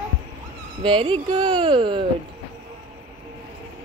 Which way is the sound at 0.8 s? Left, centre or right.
Centre.